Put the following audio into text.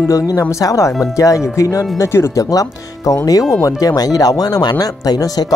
Đương với 56 thôi, mình chơi nhiều khi nó chưa được chuẩn lắm. Còn nếu mà mình chơi mạng di động á, nó mạnh á thì nó sẽ.